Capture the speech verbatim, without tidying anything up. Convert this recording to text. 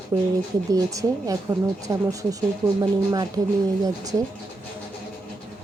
করে রেখে দিয়েছে। এখন হচ্ছে আমার শ্বশুর কুরবানির মাঠে নিয়ে যাচ্ছে।